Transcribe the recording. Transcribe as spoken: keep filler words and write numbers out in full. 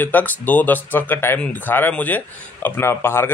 तक, दो दस तक का टाइम दिखा रहा है मुझे अपना पहाड़ के।